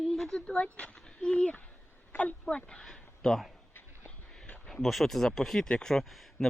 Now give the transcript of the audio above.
Буде дощ і компот. Так. Бо що це за похід, якщо не